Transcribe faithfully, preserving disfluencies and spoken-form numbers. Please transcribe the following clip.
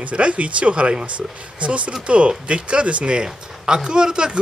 ライフいちを払います。そうすると、デッキからですね、アクアルタ。